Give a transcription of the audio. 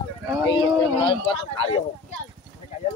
Y se demoraron 4 callos.